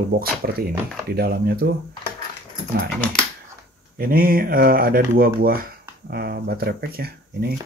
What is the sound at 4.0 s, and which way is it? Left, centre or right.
Speech, right.